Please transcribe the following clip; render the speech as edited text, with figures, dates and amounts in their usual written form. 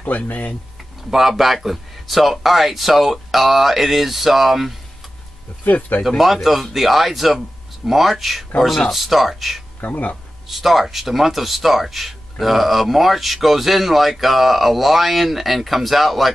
Man. Bob Backlund. So, all right. So it is the 5th, I think. The month of the Ides of March, or is it Starch? Coming up. Starch, the month of starch. March goes in like a lion and comes out like